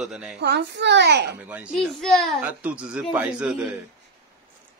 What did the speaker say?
的呢？黄色哎。啊，没关系。绿色。它肚子是白色的。